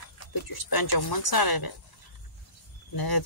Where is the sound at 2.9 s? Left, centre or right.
Left.